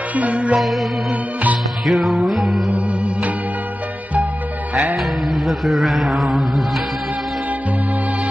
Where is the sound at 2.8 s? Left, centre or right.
Right.